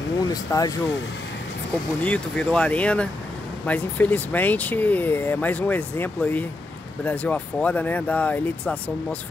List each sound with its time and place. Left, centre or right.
0.3 s speech: centre
2.0 s speech: centre